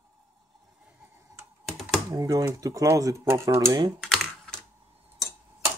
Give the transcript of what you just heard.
I'm going to close it properly.